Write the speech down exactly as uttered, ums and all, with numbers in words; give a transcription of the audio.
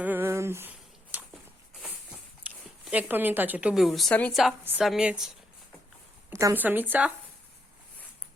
Jak pamiętacie, tu był samica, samiec, tam samica.